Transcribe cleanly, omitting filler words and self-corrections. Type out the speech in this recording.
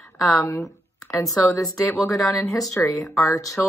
And so this date will go down in history. Our children.